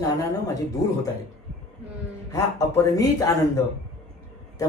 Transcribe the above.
ज्ञानानं माझे दूर होत आहे. हा अपरिमित आनंद. त्या.